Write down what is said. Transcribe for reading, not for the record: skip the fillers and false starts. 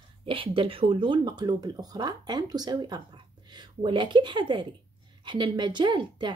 إحدى الحلول مقلوب الأخرى m تساوي 4. ولكن حذاري، حنا المجال تاع.